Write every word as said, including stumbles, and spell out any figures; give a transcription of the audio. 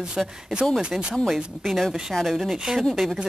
Uh, it's almost in some ways been overshadowed, and it shouldn't be, because